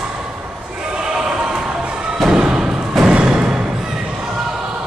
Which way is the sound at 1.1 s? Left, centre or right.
Centre.